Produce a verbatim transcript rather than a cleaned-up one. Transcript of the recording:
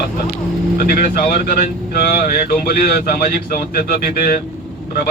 असतात. तर तिकडे सावरकरांचं हे डोंबिवली सामाजिक संस्थेचं तिथे प्रभा.